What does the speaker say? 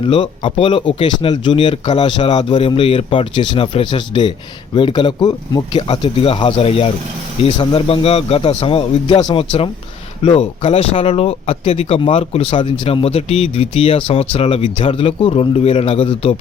లో Apollo vocational junior కళాశాల ఆధ్వర్యంలో ఏర్పాటు చేసిన ఫ్రెషర్స్ డే వేడుకలకు ముఖ్య అతిథిగా హాజరయ్యారు. ఈ సందర్భంగా గత విద్యా సంవత్సరంలో కళాశాలలో అత్యధిక మార్కులు సాధించిన మొదటి, ద్వితీయ సంవత్సరాల విద్యార్థులకు 2000 నగదుతో.